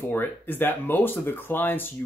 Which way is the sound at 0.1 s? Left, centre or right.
Left.